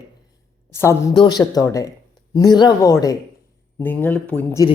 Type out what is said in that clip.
സന്തോഷത്തോടെ, നിറവോടെ നിങ്ങൾ പുഞ്ചിരി.